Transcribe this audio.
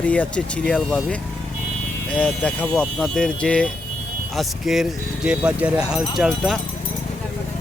আছে সিরিয়ালভাবে। দেখাবো আপনাদের যে আজকের যে বাজারে হালচালটা।